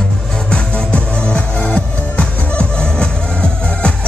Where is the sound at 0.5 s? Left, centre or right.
Left.